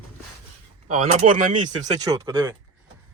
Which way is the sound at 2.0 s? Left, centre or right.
Centre.